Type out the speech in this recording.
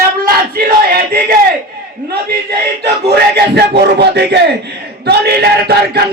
কেবলা ছিল এদিকে, নবী যেই তো ঘুরে গেছে পূর্ব দিকে, দলিলের দরকার।